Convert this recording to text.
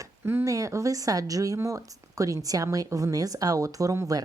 Не висаджуємо корінцями вниз, а отвором вверх.